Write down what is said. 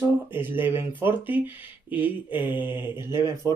Sleven Forti y Sleven.